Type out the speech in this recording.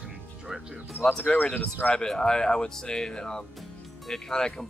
Can enjoy it too. Well, that's a great way to describe it. I would say it kind of